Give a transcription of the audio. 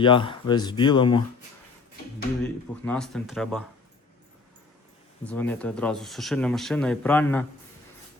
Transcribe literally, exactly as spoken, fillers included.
Я весь в білому. Білий і пухнастим, треба дзвонити одразу. Сушильна машина і пральна.